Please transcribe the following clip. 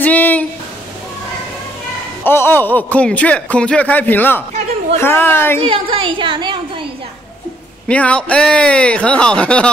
星。哦哦哦，孔雀，孔雀开屏了。它跟模特一样，这样转一下，那样转一下。你好，哎，很好，很好。